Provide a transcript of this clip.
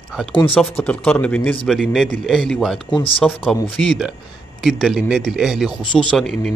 هتكون صفقة القرن بالنسبة للنادي الأهلي، وهتكون صفقة مفيدة جدا للنادي الأهلي، خصوصا إن.